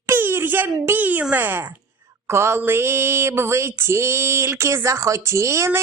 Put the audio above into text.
Пір'я біле. Коли б ви тільки захотіли.